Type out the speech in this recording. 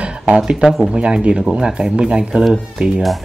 TikTok của Minh Anh thì nó cũng là cái Minh Anh Color. Thì.